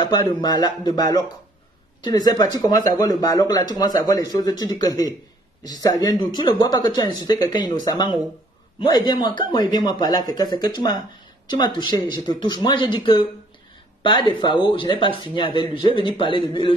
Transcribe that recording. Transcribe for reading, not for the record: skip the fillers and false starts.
Pas de baloc. Tu ne sais pas, tu commences à voir le baloc là, tu commences à voir les choses, tu dis que hey, ça vient d'où? Tu ne vois pas que tu as insulté quelqu'un innocemment. Oh. Moi et bien moi, quand moi et bien moi parler à quelqu'un, c'est que tu m'as touché, je te touche. Moi j'ai dit que pas de Fao, je n'ai pas fini avec lui. Je vais venir parler de lui.